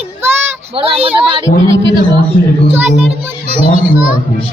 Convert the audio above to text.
বলো আমাদের বাড়িতে রেখে দেবো। মঞ্চে ডেকে নেব।